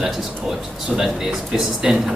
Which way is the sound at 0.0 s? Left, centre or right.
Centre.